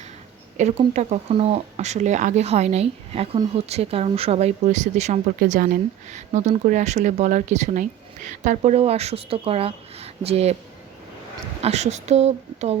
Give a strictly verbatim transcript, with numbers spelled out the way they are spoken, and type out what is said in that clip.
এরকমটা কখনো আসলে আগে হয় নাই, এখন হচ্ছে, কারণ সবাই পরিস্থিতি সম্পর্কে জানেন, নতুন করে আসলে বলার কিছু নাই। তারপরেও আশ্বস্ত করা যে আশ্বস্ত তো।